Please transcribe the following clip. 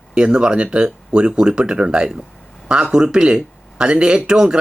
എന്ന് പറഞ്ഞിട്ട് ഒരു കുറിപ്പിട്ടിട്ടുണ്ടായിരുന്നു. ആ കുറിപ്പിൽ അതിന്റെ ഏറ്റവും